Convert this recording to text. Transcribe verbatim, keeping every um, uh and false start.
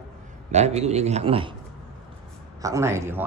Đấy, ví dụ như cái hãng này, hãng này thì họ.